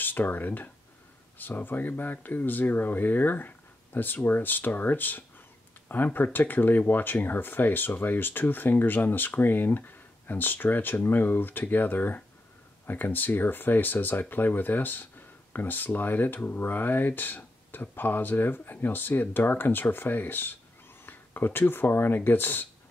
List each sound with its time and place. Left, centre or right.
0.0 s speech: left